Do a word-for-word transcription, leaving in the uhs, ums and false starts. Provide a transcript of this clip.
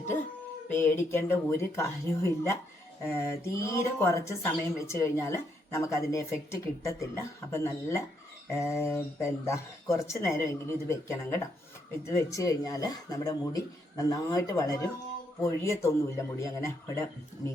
പേടിക്കേണ്ട ഒരു കാര്യവുമില്ല. തീരെ കുറച്ച് സമയം വെച്ച് കഴിഞ്ഞാൽ നമുക്കതിന്റെ എഫക്റ്റ് കിട്ടത്തില്ല. അപ്പം നല്ല എന്താ കുറച്ച് നേരമെങ്കിലും ഇത് വെക്കണം കേട്ടോ. ഇത് വെച്ച് കഴിഞ്ഞാൽ നമ്മുടെ മുടി നന്നായിട്ട് വളരും, പൊഴിയത്തൊന്നുമില്ല മുടി അങ്ങനെ ഇവിടെ.